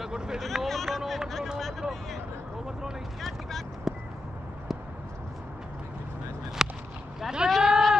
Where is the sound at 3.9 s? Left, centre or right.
Centre.